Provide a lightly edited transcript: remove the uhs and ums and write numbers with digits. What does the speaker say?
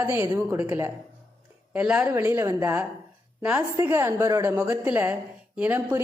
எதுவும் கொடுக்கல. எல்லாரும் வெளியில வந்தா நாஸ்திக அன்பரோட முகத்துல இனம்.